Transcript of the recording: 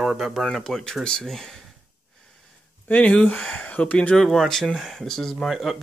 Worry about burning up electricity. Anywho, hope you enjoyed watching. This is my